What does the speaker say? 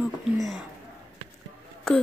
Mine.